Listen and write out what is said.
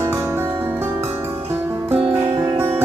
(no speech)